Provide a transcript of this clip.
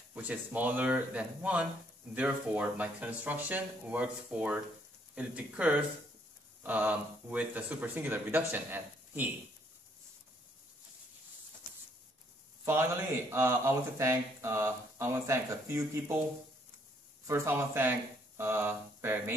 which is smaller than 1. Therefore, my construction works for elliptic curves with the supersingular reduction at P. Finally, I want to thank a few people. First, I want to thank Barry.